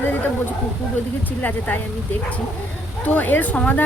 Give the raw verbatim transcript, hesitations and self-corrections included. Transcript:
যেটা বলছি, কুকুর ওদিকে চিল্লাচ্ছে, তাই আমি দেখছি। তো এর সমাধান।